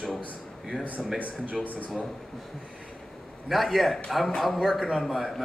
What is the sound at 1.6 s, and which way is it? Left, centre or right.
Speech, left.